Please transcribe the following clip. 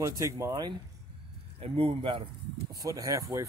Want to take mine and move them about a foot and a half away.